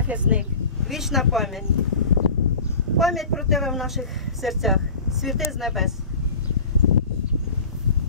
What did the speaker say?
Захисник, вічна пам'ять. Пам'ять про тебе в наших серцях. Світи з небес.